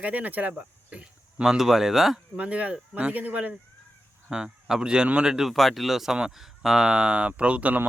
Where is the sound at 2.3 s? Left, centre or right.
Right.